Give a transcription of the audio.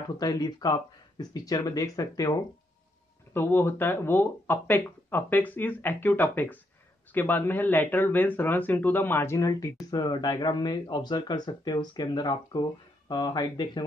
होता है लीफ का, आप इस पिक्चर में देख सकते हो। तो वो होता है वो apex is acute apex. उसके बाद में है lateral veins runs into the marginal teeth. Diagram में ऑब्जर्व कर सकते हो, उसके अंदर आपको हाइट देखने को।